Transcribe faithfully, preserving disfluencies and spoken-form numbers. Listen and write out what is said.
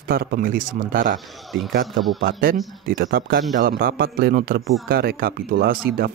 Daftar pemilih sementara tingkat kabupaten ditetapkan dalam rapat pleno terbuka rekapitulasi daftar.